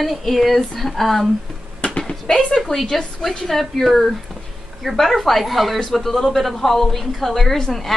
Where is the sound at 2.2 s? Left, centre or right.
Centre.